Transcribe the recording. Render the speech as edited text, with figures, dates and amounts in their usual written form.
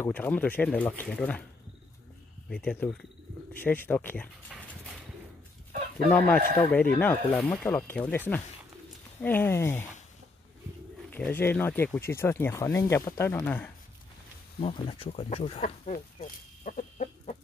Kuv rov qab muab tus seb ntawd los khiav dua na, vim tias tus seb tsis tau khiav. Tus no mas tsis tau ready na, kuv lam muab coj los khiav ua ntej xwb na. Khiav ze no ces kuv tsis txhob nyiam qhov nej ncaws pob tawb no na. Muab qhov no tsub kom ntsuj zog.